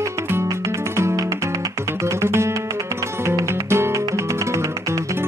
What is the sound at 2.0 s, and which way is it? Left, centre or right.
Music, right.